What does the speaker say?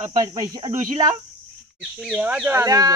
પૈસા ડોશી લાવ. લેવા જવાનું.